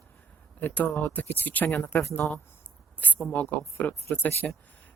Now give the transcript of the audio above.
To takie ćwiczenia na pewno wspomogą w procesie.